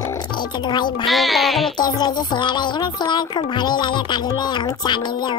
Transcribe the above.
এটা তো ভাই ভালো একটা রকমের টেস্ট রয়েছে সিঙ্গারা। এখানে সিঙ্গারা খুব ভালোই লাগে, তার জন্য এখন চাটনি দিয়ে।